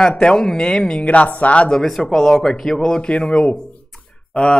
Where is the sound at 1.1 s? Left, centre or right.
Left.